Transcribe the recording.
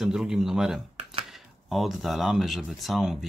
Drugim numerem oddalamy, żeby całą